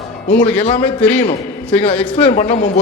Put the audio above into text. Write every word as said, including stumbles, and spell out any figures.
உங்களுக்கு எல்லாமே தெரியணும், சரிங்களா? எக்ஸ்பிளைன் பண்ண போகும்போது.